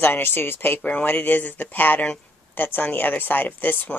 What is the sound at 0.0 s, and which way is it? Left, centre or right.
Speech, left.